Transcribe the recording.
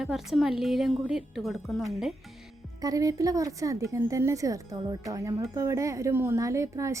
കുറച്ച് മല്ലിയിലും കൂടി ഇട്ട് കൊടുക്കുന്നുണ്ട്. കറിവേപ്പില കുറച്ച് അധികം തന്നെ ചേർത്തോളൂ കേട്ടോ. നമ്മളിപ്പോൾ ഇവിടെ ഒരു 3-4 പ്രാവശ്യം.